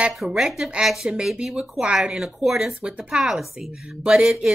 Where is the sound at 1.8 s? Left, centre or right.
Centre.